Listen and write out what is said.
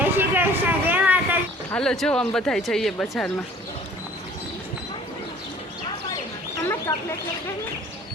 જય શ્રી કૃષ્ણ, જય માતાજી. હાલો, જો આમ બધા જઈએ બજારમાં. આમાં ચોકલેટ લઈ દે.